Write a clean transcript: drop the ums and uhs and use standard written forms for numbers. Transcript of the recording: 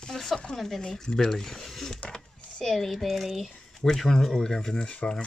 I'm gonna stop calling him Billy. Billy. Silly Billy. Which one are we going for this final?